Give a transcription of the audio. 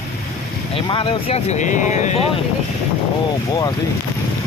Ê, ma đâu xe chứ ê. Ồ, bố à gì?